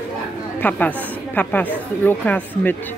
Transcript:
Papas Locas mit.